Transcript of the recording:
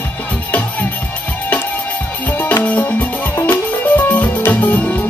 (no speech)